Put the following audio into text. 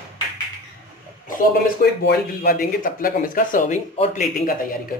तो अब हम इसको एक बॉयल दिलवा देंगे, तब तक हम इसका सर्विंग और प्लेटिंग का तैयारी करते हैं।